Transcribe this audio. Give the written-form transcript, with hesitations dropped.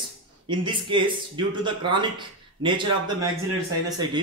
In this case, due to the chronic nature of the maxillary sinusitis,